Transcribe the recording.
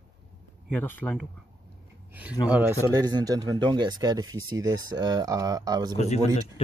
Yeah, that's lined up. Alright, so ladies and gentlemen, don't get scared if you see this. I was a bit worried.